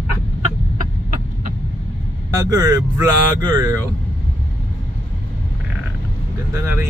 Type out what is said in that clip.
Vlogger, vlogger eh, oh. Ayan, ganda na rin.